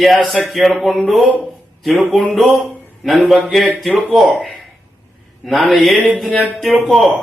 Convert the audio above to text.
ಇತಿಹಾಸ ಕೇಳ್ಕೊಂಡು ತಿಳ್ಕೊಂಡು ನನ್ನ ಬಗ್ಗೆ ತಿಳ್ಕೋ, ನಾನು ಏನಿದ್ದೀನಿ ಅಂತ ತಿಳ್ಕೋ.